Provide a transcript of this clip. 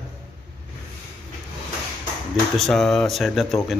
Dito sa side na to,